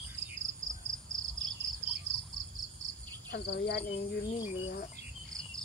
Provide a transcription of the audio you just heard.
ท่านสรยัตยังยืนนิ่งอยู่เลยฮะ